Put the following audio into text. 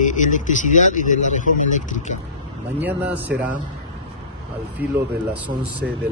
Electricidad y de la reforma eléctrica. Mañana será al filo de las 11 de